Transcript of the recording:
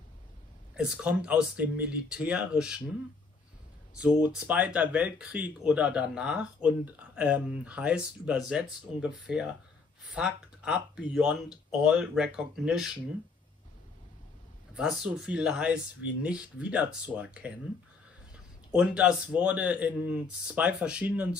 Es kommt aus dem Militärischen, so Zweiter Weltkrieg oder danach, und heißt übersetzt ungefähr Fucked Up Beyond All Recognition, was so viel heißt wie nicht wiederzuerkennen. Und das wurde in zwei verschiedenen